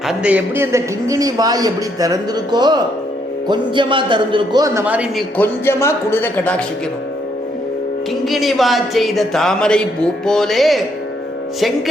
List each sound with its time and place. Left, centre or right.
0.1 s a man's voice: centre
5.4 s speech: centre
8.2 s speech: centre